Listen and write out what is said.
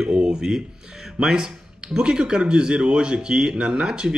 Ou ouvir. Mas por que que eu quero dizer hoje aqui na